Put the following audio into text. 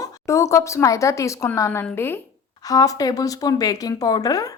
2 cups మైదా తీసుకున్నానండి. Half table spoon baking powder.